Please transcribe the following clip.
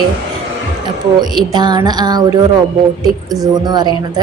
അപ്പോൾ ഇതാണ് ആ ഒരു റോബോട്ടിക് സൂ എന്ന് പറയുന്നത്.